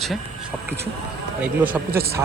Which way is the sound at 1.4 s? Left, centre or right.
Centre.